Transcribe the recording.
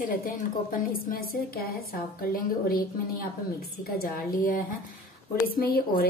रहते हैं, इनको अपन इसमें से क्या है साफ कर लेंगे। और एक मैंने यहाँ पर मिक्सी का जार लिया है और इसमें ये।